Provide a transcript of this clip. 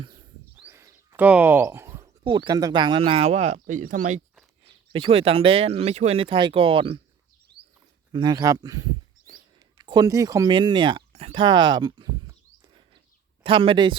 ก็พูดกันต่างๆ นานาว่าทำไมไปช่วยต่างแดน ไม่ช่วยในไทยก่อนนะครับ คนที่คอมเมนต์เนี่ย ถ้าไม่ได้